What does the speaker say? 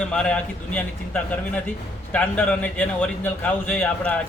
મારે આખી દુનિયાની ચિંતા કરવી નથી. સ્ટાન્ડર્ડ અને જેને ઓરિજિનલ ખાવું છે એ આપણા.